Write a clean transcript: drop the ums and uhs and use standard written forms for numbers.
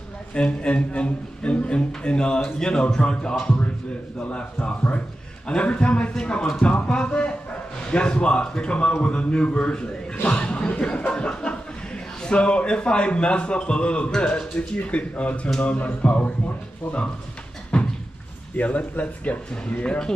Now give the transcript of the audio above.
And trying to operate the laptop, right? And every time I think I'm on top of it, guess what? They come out with a new version. So if I mess up a little bit, if you could turn on my PowerPoint. Hold on. Yeah, let's get to here.